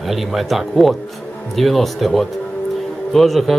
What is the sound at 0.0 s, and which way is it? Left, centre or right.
Speech, centre.